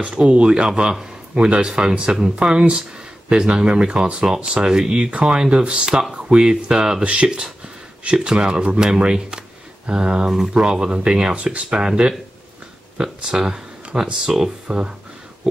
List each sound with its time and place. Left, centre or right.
0.0 s speech: right; by 14.5 s centre
14.7 s speech: right